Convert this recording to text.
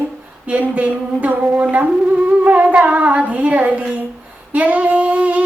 ಎಂದೆಂದೂ ನಮ್ಮದಾಗಿರಲಿ. ಎಲ್ಲೇ.